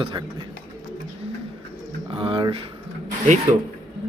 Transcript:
থাকবে। আর এই তো।